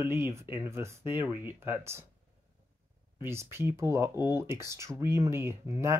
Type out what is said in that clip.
Believe in the theory that these people are all extremely